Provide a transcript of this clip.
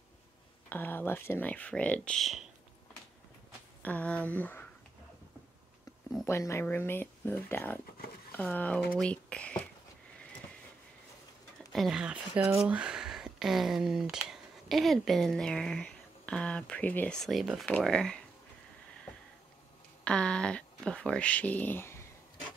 left in my fridge when my roommate moved out a week and a half ago, and it had been in there previously before she